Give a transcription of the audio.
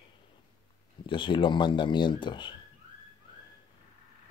Yo soy los mandamientos.